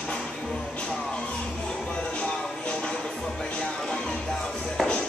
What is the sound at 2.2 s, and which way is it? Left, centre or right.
Music, left.